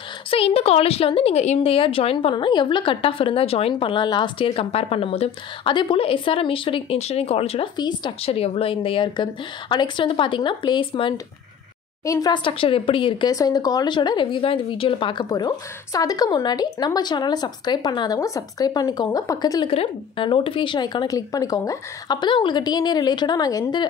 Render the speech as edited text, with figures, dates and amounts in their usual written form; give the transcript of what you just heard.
So இந்த காலேஜில் வந்து நீங்கள் இந்த இயர் ஜாயின் பண்ணணும்னா எவ்வளோ கட் ஆஃப் இருந்தால் ஜாயின் பண்ணலாம் last year compare பண்ணும்போது? அதே போல் எஸ்ஆர்எம் ஈஸ்வரி இன்ஜினியரிங் காலேஜோட ஃபீஸ் ஸ்ட்ரக்சர் எவ்வளோ இந்த இயருக்கு? நெக்ஸ்ட் வந்து பார்த்தீங்கன்னா பிளேஸ்மெண்ட், இன்ஃப்ராஸ்ட்ரக்சர் எப்படி இருக்குது? ஸோ இந்த காலேஜோட ரிவ்யூ தான் இந்த வீடியோவில் பார்க்க போகிறோம். ஸோ அதுக்கு முன்னாடி நம்ம சேனலை சப்ஸ்கிரைப் பண்ணாதவங்க சப்ஸ்கிரைப் பண்ணிக்கோங்க. பக்கத்தில் இருக்கிற நோட்டிஃபிகேஷன் ஐக்கானை கிளிக் பண்ணிக்கோங்க. அப்போ தான் உங்களுக்கு டிஎன்ஏ ரிலேட்டடாக நாங்கள் எந்த